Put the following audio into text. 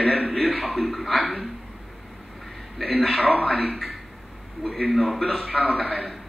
كلام غير حقيقي عني، لأن حرام عليك، وان ربنا سبحانه وتعالى.